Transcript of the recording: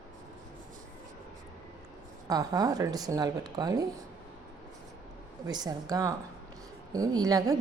ఆహా, 2 సున్నాలు పెట్టుకోవాలి. విసర్గ. ఇలాగ.